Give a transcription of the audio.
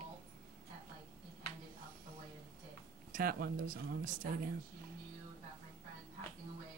That like it ended up the way that it did. That one doesn't want to stay down. She knew about my friend passing away.